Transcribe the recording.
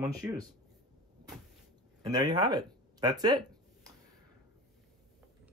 Shoes. And there you have it. That's it.